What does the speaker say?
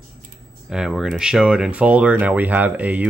And we're going to show it in folder. Now we have a